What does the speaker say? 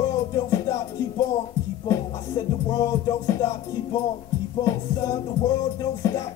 World don't stop, keep on, keep on. I said the world don't stop, keep on, keep on. Son, the world don't stop.